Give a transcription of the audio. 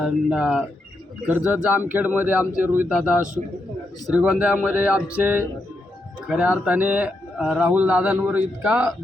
कर्जत जामखेडमध्ये आमचे रोहितदादा, श्रीगोंद्यामध्ये आमचे खऱ्या अर्थाने राहुल दादांवर इतका.